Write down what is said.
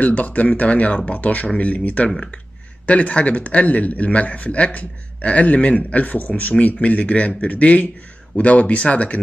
ضغط دم 8 ل 14 ملم mercury. تالت حاجة بتقلل الملح في الأكل أقل من 1500 مللي جرام per day، ودوت بيساعدك.